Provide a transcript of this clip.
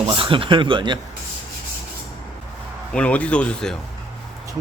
막 하는 거 아니야? 오늘 어디서 오셨어요?